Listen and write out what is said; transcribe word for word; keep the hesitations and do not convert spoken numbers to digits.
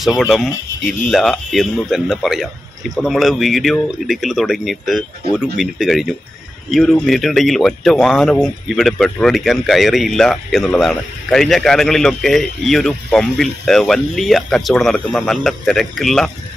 കച്ചവടം ഇല്ല എന്ന് തന്നെ പറയാം. ഇപ്പോൾ നമ്മൾ വീഡിയോ എടുക്കൽ തുടങ്ങിയിട്ട് ഒരു മിനിറ്റ് കഴിഞ്ഞു. ഈ ഒരു മിനിറ്റിനിടയിൽ ഒറ്റ വാഹനവും ഇവിടെ പെട്രോൾ അടിക്കാൻ കയറിയില്ല എന്നുള്ളതാണ്. കഴിഞ്ഞ കാലങ്ങളിലൊക്കെ ഈ ഒരു പമ്പിൽ വലിയ കച്ചവടം നടക്കുന്ന നല്ല തിരക്കുള്ള